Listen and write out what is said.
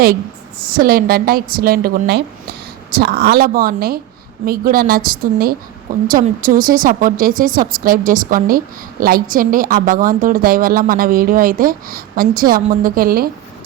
Excellent అంటే ఎక్సలెంట్గా ఉన్నాయి, చాలా బాగున్నాయి. మీకు కూడా నచ్చుతుంది. కొంచెం చూసి సపోర్ట్ చేసి సబ్స్క్రైబ్ చేసుకోండి, లైక్ చేయండి. ఆ భగవంతుడి దయ వల్ల మన వీడియో అయితే మంచిగా ముందుకెళ్ళి.